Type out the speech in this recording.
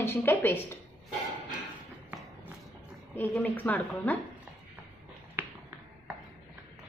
ಮೆಣಸಿನ್ಕಾಯಿ ಪೇಸ್ಟ್. ಈಗ ಮಿಕ್ಸ್ ಮಾಡ್ಕೊಳ್ಳೋಣ.